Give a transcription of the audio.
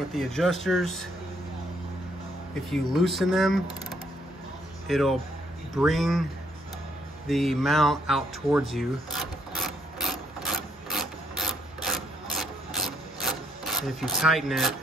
With the adjusters, if you loosen them, it'll bring the mount out towards you. And if you tighten it,